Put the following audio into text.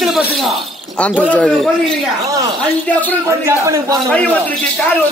பசங்க ஆந்திர ஜாதி. அஞ்சு அப்பனுக்கு கை ஒருத்தருக்கு கால்.